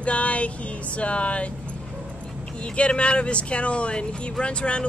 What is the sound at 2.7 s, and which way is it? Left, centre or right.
Speech, left.